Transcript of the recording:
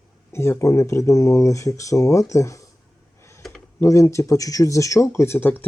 Як вони придумали фіксувати? Ну, він, типу, чуть-чуть защолкується, так.